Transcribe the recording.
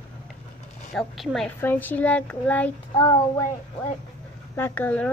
Okay, my friend, she like, oh wait, like a little.